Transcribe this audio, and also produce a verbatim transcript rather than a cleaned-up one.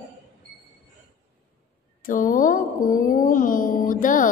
તો કુમુદ.